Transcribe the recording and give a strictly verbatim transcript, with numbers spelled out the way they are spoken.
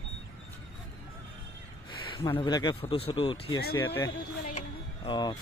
মানুহবিলাকে ফটো চটো উঠি আছে ইয়াতে। অঁ।